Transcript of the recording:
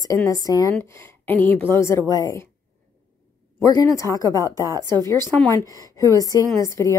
In the sand and he blows it away. We're going to talk about that. So if you're someone who is seeing this video